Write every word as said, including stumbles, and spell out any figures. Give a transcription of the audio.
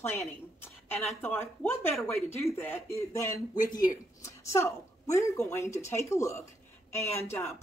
Planning. And I thought, what better way to do that than with you? So we're going to take a look and uh,